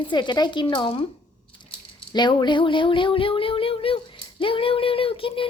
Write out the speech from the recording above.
เสร็จจะได้กินนม เร็วเร็วเร็วเร็วเร็วเร็วเร็วเร็วเร็วเร็วเร็วเร็วกินเร็ว